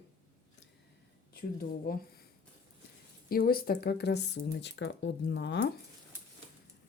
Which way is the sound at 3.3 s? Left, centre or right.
Left.